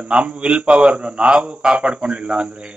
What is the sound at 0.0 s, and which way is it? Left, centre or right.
A man's voice, right.